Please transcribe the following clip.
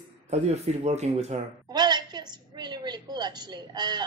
How do you feel working with her? Well, it feels really, really cool, actually.